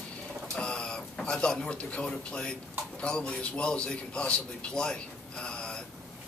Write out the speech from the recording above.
I thought North Dakota played probably as well as they can possibly play.